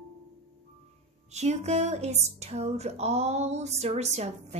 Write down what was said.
Hugo is told all sorts of